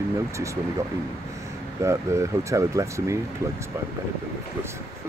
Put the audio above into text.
Noticed when we got in that the hotel had left some earplugs by the bed, and of course.